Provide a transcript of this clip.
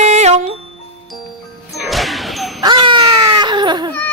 아!